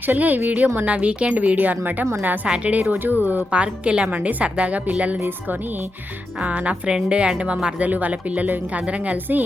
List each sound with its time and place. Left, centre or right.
0.0 s a woman's voice: right
6.4 s a woman's voice: centre